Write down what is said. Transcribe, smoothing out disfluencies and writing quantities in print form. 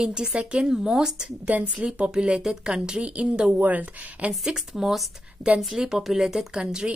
22nd most densely populated country in the world and 6th most densely populated country